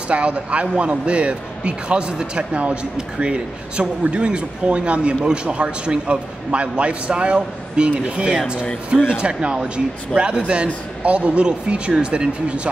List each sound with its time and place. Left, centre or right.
0.1 s a man's voice: right